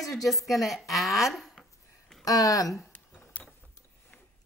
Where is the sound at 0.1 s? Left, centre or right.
Centre.